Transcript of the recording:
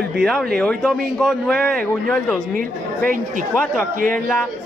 Inolvidable, hoy domingo 9 de junio del 2024, aquí en la